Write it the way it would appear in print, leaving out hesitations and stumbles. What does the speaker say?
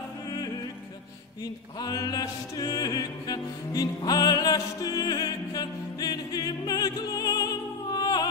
In aller Stücken, den Himmel.